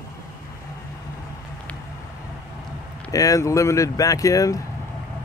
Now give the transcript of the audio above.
And the limited back end.